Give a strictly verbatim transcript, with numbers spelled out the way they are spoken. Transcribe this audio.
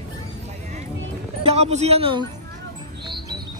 Yaka po si ano.